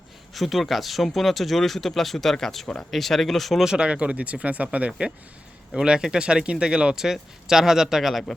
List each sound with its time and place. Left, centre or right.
0.3 s speech: centre
3.7 s speech: centre
4.9 s speech: centre